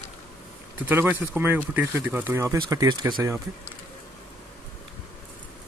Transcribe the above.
तो चलो गाइस इसको मैं टेस्ट करके दिखाता हूँ यहाँ पे इसका टेस्ट कैसा है यहाँ पे।